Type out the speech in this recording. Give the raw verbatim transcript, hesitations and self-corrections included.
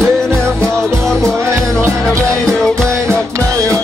فين بضرب عين وأنا بيني وبينك مليون.